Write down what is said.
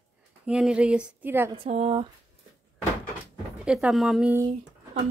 यहाँनिर यो सुतिरहेको छ, यता मम्मी।